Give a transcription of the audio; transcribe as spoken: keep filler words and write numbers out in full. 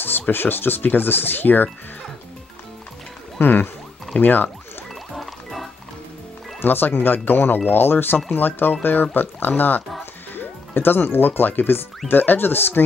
Suspicious, just because this is here. Hmm, maybe not. Unless I can like go on a wall or something like that over there, but I'm not. It doesn't look like it, because the edge of the screen